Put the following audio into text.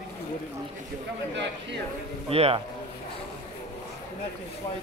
Coming back here. Yeah. Connecting flight.